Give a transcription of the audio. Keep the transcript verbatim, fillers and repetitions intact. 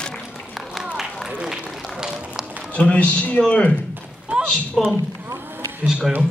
저는 C열 십 번 계실까요?